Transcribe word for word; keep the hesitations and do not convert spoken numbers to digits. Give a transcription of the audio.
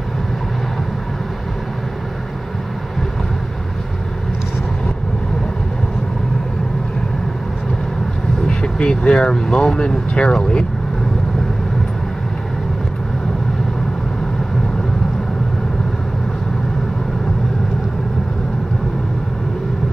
We should be there momentarily.